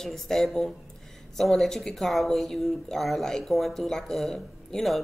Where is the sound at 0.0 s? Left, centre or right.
Centre.